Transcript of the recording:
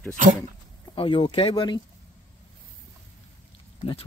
Just kidding. Oh, you okay, buddy? That's